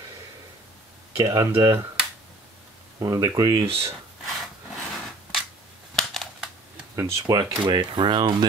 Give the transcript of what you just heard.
Get under one of the grooves and just work your way around.